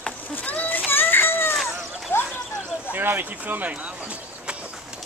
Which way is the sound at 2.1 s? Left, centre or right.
Left.